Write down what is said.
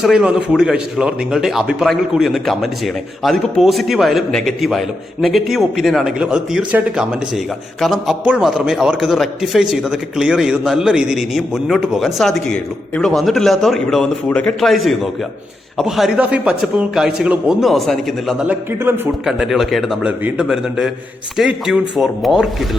ചിറയിൽ വന്ന് ഫുഡ് കഴിച്ചിട്ടുള്ളവർ നിങ്ങളുടെ അഭിപ്രായങ്ങൾ കൂടി ഒന്ന് കമന്റ് ചെയ്യണേ. അതിപ്പോൾ പോസിറ്റീവ് ആയാലും നെഗറ്റീവ് ആയാലും, നെഗറ്റീവ് ഒപ്പീനിയൻ ആണെങ്കിലും അത് തീർച്ചയായിട്ടും കമന്റ് ചെയ്യുക. കാരണം അപ്പോൾ മാത്രമേ അവർക്കത് റെക്ടിഫൈ ചെയ്ത് അതൊക്കെ ക്ലിയർ ചെയ്ത് നല്ല രീതിയിൽ ഇനിയും മുന്നോട്ട് പോകാൻ സാധിക്കുകയുള്ളൂ. ഇവിടെ വന്നിട്ടില്ലാത്തവർ ഇവിടെ വന്ന് ഫുഡൊക്കെ ട്രൈ ചെയ്ത് നോക്കുക. അപ്പോൾ ഹരിതാഭയും പച്ചപ്പും കാഴ്ചകളും ഒന്നും അവസാനിക്കുന്നില്ല. നല്ല കിടിലൻ ഫുഡ് കണ്ടന്റുകളൊക്കെ ആയിട്ട് നമ്മൾ വീണ്ടും വരുന്നുണ്ട്. Stay tune for more കിടിലൻ.